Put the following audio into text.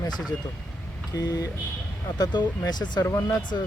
Message येतो की आता तो मेसेज सर्वांनाच.